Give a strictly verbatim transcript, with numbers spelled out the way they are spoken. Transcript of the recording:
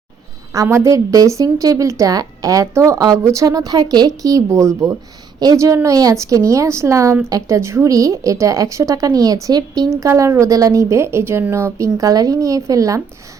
আমাদের ড্রেসিং টেবিলটা এত অগোছানো থাকে কি বলবো, এজন্যই আজকে নিয়ে আসলাম একটা ঝুড়ি। এটা একশো টাকা নিয়েছে, পিঙ্ক কালার রোদেলা নিবে, এজন্য পিঙ্ক কালারই নিয়ে ফেললাম।